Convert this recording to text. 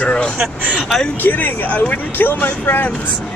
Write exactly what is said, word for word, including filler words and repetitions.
Girl. I'm kidding. I wouldn't kill my friends.